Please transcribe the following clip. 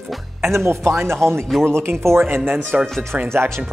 For. And then we'll find the home that you're looking for and then starts the transaction.